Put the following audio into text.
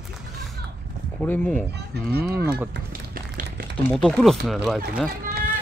これもう、なんか、ちょっとモトクロスのようなバイクね。